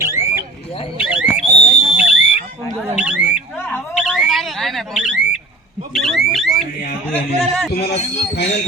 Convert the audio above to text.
आणि आजू तुम्हाला फायनल.